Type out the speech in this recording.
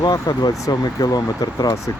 Ваха, 27 кілометр траси.